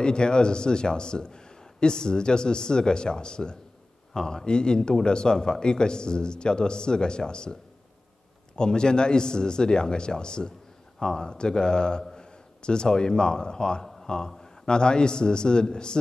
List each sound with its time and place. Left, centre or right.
0.0 s a man's voice: left
8.5 s a man's voice: left